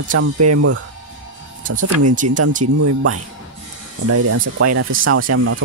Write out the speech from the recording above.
100 PM, sản xuất năm 1997. Ở đây thì em sẽ quay ra phía sau xem nó.